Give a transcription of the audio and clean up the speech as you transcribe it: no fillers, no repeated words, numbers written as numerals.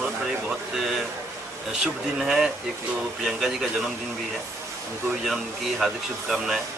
बहुत शुभ दिन है। एक तो प्रियंका जी का जन्मदिन भी है, उनको भी जन्मदिन की हार्दिक शुभकामनाएं।